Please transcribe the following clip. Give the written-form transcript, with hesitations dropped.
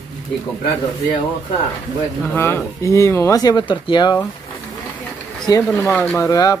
Y comprar tortilla hoja, pues. Ajá. Y mi mamá siempre tortillaba. Siempre madrugada.